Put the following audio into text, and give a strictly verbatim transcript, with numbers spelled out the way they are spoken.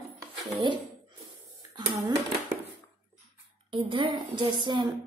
फिर हम इधर जैसे।